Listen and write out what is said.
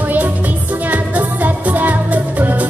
Моя пісня до серця летить.